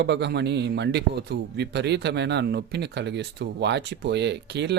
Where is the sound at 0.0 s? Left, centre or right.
Right.